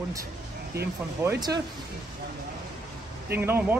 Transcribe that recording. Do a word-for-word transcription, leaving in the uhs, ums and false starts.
Und dem von heute. Den genauen Wort.